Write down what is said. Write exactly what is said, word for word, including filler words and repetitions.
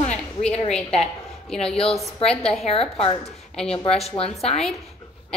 I wanna reiterate that, you know, you'll spread the hair apart and you'll brush one side.